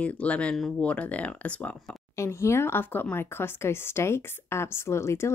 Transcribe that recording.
Lemon water there as well. And here I've got my Costco steaks, absolutely delicious.